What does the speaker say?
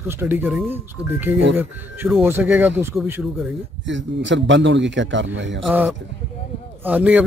उसको स्टडी करेंगे, उसको देखेंगे, अगर शुरू हो सकेगा तो उसको भी शुरू करेंगे। सर, बंद होने के क्या कारण रहे हैं उसके? नहीं, अभी।